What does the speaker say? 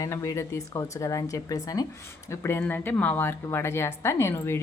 Video తీసుకోవచ్చు కదా అని చెప్పేసి అని ఇప్పుడు ఏంటంటే మా వారికి వడ చేస్తా, నేను వీడియో.